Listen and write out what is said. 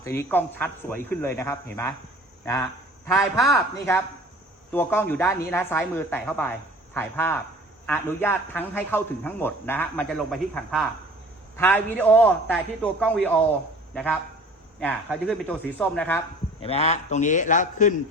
ทีนี้กล้องชัดสวยขึ้นเลยนะครับ เห็นไหมนะฮะถ่ายภาพนี่ครับ ตัวกล้องอยู่ด้านนี้นะซ้ายมือแตะเข้าไป ถ่ายภาพ อนุญาตทั้งให้เข้าถึงทั้งหมดนะฮะมันจะลงไปที่คลังภาพ ถ่ายวิดีโอแตะที่ตัวกล้องวิดีโอนะครับเนี่ยเขาจะขึ้นเป็นตัวสีส้มนะครับ เห็นไหมฮะตรงนี้แล้วขึ้น